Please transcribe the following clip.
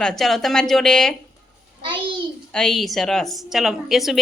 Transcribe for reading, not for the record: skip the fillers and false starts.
ચલો, તમારી જોડે. ઐ, સરસ. ચલો, યેસુ.